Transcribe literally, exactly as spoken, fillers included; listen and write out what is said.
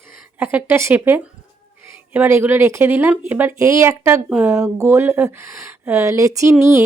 এক একটা শেপে। এবার এগুলো রেখে দিলাম। এবার এই একটা গোল লেচি নিয়ে।